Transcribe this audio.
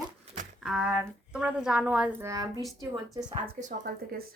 আর তোমরা তো জানো আজ বৃষ্টি হচ্ছে, আজকে সকাল থেকে।